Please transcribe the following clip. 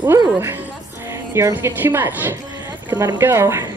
Woo! If your arms get too much, you can let them go.